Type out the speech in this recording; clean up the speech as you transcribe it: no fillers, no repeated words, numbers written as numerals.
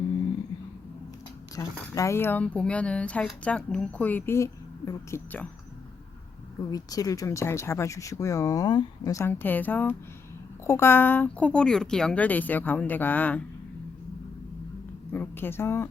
자, 라이언 보면은 살짝 눈, 코, 입이 이렇게 있죠. 이 위치를 좀 잘 잡아주시고요. 이 상태에서 코볼이 이렇게 연결돼 있어요. 가운데가. 이렇게 해서.